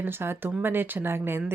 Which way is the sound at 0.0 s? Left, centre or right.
Right.